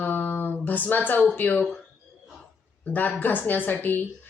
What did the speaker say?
भस्माचा उपयोग दात घासण्यासाठी.